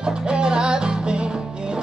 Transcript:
And I think it's